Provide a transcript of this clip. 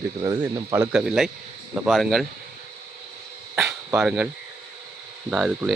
இருக்கிறது, இன்னும் பழுக்கவில்லை. இந்த பாருங்கள் பாருங்கள், இந்த இதுக்குள்ளே.